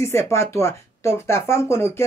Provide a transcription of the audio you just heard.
Si c'est pas toi, ta femme connaît.